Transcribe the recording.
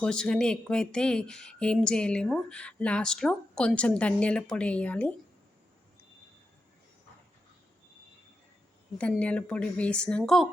కానీ ఎక్కువైతే ఏం చేయలేము. లాస్ట్లో కొంచెం ధనియాల పొడి వేయాలి. ధనియాల పొడి వేసినాక.